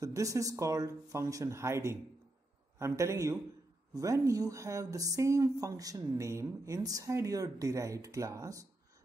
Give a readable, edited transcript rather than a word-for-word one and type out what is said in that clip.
So this is called function hiding. I'm telling you, when you have the same function name inside your derived class,